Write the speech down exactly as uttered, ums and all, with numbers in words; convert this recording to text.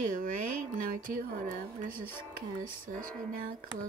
Right? Number two, hold up. This is kind of sus right now. Close.